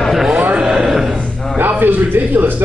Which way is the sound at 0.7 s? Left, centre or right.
Centre.